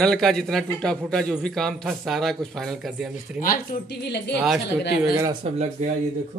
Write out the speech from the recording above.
नल का जितना टूटा फूटा जो भी काम था सारा कुछ फाइनल कर दिया मिस्त्री ने। आज टोटी भी लग गई, आज टोटी वगैरह सब लग गया। ये देखो।